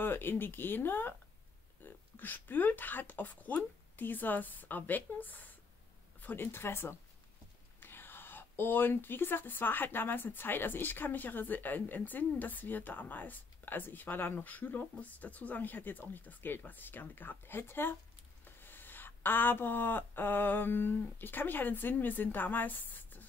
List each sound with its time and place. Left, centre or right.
0.0 s speech: left